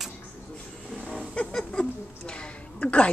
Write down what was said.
Guys.